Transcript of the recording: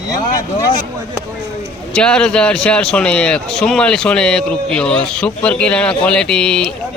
4401, 4401 રૂપિયો. Super kirana quality.